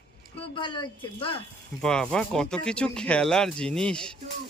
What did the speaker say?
খুব ভালো হচ্ছে, বাহ। বাবা, কত কিছু খেলার জিনিস।